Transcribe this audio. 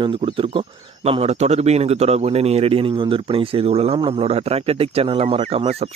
வந்து கொடுத்துருக்கோம். நம்மளோட தொடர்பு எனக்கு தொடர்பு கொண்டு நேரடியாக நீங்கள் வந்து விற்பனை செய்து கொள்ளலாம். நம்மளோட டிராக்டர்டெக் சேனலை மறக்காமல்.